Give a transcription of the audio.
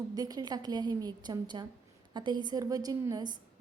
तूप देखील टाकले आहे मी 1 चमचा. आता ही सर्व जिन्नस.